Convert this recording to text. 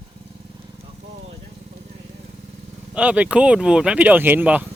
เออ ไปคูดบูดมาพี่น้องเห็นบ่